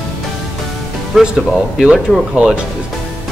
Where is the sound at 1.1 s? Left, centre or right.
Centre.